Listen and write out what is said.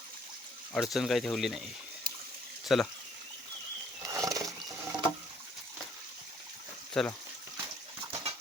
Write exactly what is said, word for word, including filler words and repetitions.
अडचण काही ठेवली नाही. चला चला.